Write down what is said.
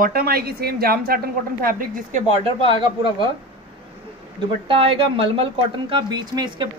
Bottom आएगी same जाम satin cotton fabric, जिसके border पर आएगा पूरा वर्क। दुपट्टा आएगा मलमल कॉटन का, बीच में इसके